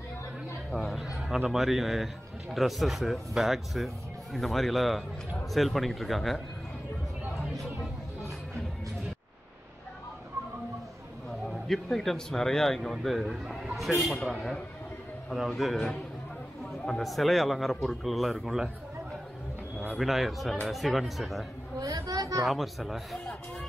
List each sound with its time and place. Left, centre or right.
0.7 s speech: centre
11.4 s speech: centre
15.3 s speech: centre
20.0 s speech: centre
21.7 s a sound: right
22.5 s speech: centre